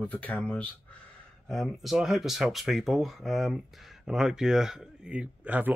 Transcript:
With the cameras. So I hope this helps people, and I hope you have